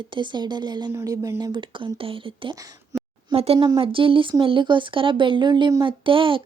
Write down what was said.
ಸೈಡಲ್ಲೆಲ್ಲ ನೋಡಿ ಬೆಣ್ಣೆ ಬಿಟ್ಕೊತಾ ಇರುತ್ತೆ. ಮತ್ತು ನಮ್ಮ ಅಜ್ಜಿ ಇಲ್ಲಿ ಸ್ಮೆಲ್ಲಿಗೋಸ್ಕರ ಬೆಳ್ಳುಳ್ಳಿ ಮತ್ತು.